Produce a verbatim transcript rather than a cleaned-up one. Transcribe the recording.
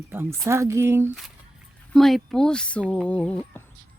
Pang saging, may puso.